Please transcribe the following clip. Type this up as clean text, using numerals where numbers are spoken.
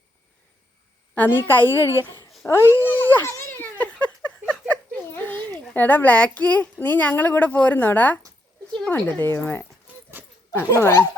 ആ, നീ കൈ കഴുകിയ. അയ്യ. എടാ ബ്ലാക്കി, നീ ഞങ്ങൾ കൂടെ പോരുന്നോടാ? ഓന്റെ ദൈവമേ. ആ, ഇങ്ങ് വാ.